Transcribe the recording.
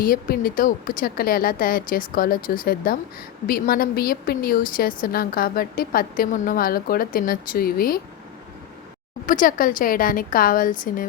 బియ్యపిండితో ఉప్పు చెక్కలు ఎలా తయారు చేసుకోవాలో చూసేద్దాం. మనం బియ్యపిండి యూజ్ చేస్తున్నాం కాబట్టి పథ్యం ఉన్న వాళ్ళు కూడా తినొచ్చు ఇవి. ఉప్పు చెక్కలు చేయడానికి కావాల్సినవి.